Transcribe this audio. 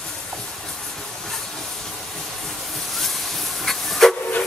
(no speech)